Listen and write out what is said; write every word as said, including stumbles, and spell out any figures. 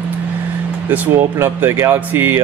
This will open up the Galaxy.